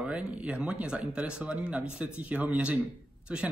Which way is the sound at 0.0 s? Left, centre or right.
Centre.